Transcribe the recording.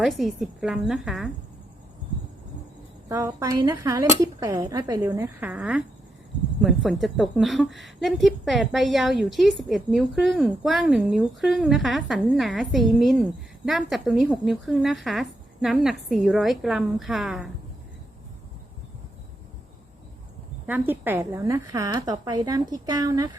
140 กรัมนะคะ ต่อไปนะคะ เล่มที่ 8อ้อยไปเร็วนะคะ เหมือนฝนจะตกเนาะ เล่มที่ 8 ใบยาวอยู่ที่ 11 นิ้วครึ่ง กว้าง 1 นิ้วครึ่งนะคะ สันหนา 4 มิล ด้ามจับตรงนี้ 6 นิ้วครึ่งนะคะ น้ำหนัก 400 กรัมค่ะ ด้ามที่ 8 แล้วนะคะ ต่อไปด้ามที่ 9 นะคะ